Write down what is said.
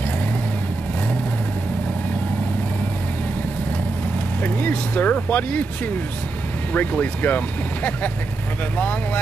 And you, sir, why do you choose Wrigley's gum? For the long